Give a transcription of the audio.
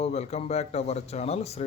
Welcome back to our channel Shri.